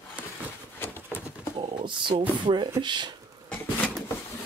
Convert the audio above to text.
Oh, so fresh.